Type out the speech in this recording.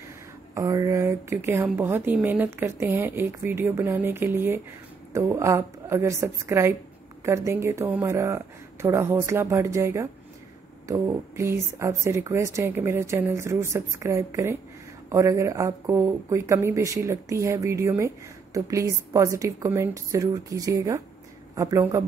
और क्योंकि हम बहुत ही मेहनत करते हैं एक वीडियो बनाने के लिए, तो आप अगर सब्सक्राइब कर देंगे तो हमारा थोड़ा हौसला बढ़ जाएगा। तो प्लीज़ आपसे रिक्वेस्ट है कि मेरा चैनल ज़रूर सब्सक्राइब करें और अगर आपको कोई कमी बेशी लगती है वीडियो में तो please positive comment ज़रूर कीजिएगा। आप लोगों का।